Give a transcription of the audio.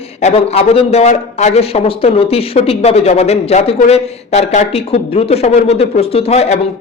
এবং আবেদন দেওয়ার আগে সমস্ত নথি সঠিকভাবে জমা দেন, যাতে করে তার কার্ডটি খুব দ্রুত সময়ের মধ্যে প্রস্তুত হয় এবং।